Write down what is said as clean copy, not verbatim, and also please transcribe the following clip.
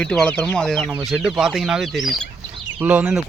விட்டு வளர்த்துறோமோ அதே தான். நம்ம ஷெட்டு பார்த்தீங்கன்னாவே தெரியும். உள்ளே வந்து இந்த.